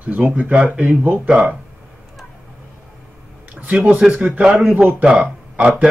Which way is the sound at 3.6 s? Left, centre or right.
Right.